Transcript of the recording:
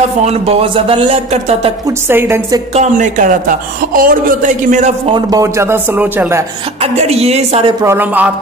Phone बहुत ज्यादा lag करता था, कुछ सही ढंग से काम नहीं कर रहा था, और भी होता है कि मेरा फोन बहुत ज्यादा स्लो चल रहा है। अगर ये सारे प्रॉब्लम आप